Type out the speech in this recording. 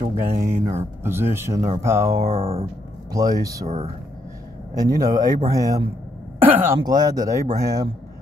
Gain or position or power or place or, and you know, Abraham, I'm glad that Abraham